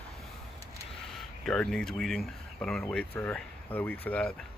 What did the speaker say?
Garden needs weeding, but I'm gonna wait for another week for that.